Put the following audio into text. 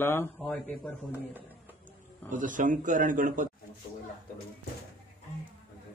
हय, पेपर फोडून घेतला. शंकर आणि गणपती. लागतलो.